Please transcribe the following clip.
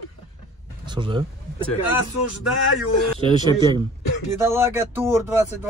Осуждаю. Осуждаю. Следующая Пермь. Педалага тур 22.